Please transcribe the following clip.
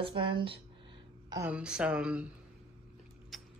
Husband some.